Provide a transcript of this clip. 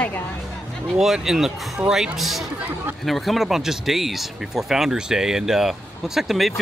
What in the cripes? And now we're coming up on just days before Founders Day, and looks like the Mayfield